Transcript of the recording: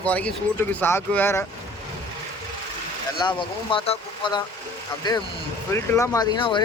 குறைக்கி சூட்டுக்கு சாக்கு வேறு. எல்லா பக்கமும் பார்த்தா குப்பை தான். அப்படியே ஃபில்டர்லாம் பார்த்தீங்கன்னா ஒரே.